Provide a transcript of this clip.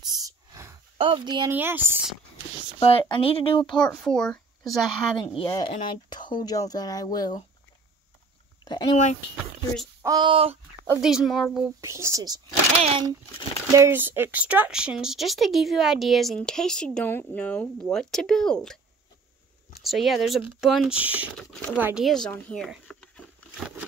Of the NES. But I need to do a part 4 because I haven't yet, and I told y'all that I will. But anyway, here's all of these marble pieces. And there's instructions just to give you ideas in case you don't know what to build. So yeah, there's a bunch of ideas on here.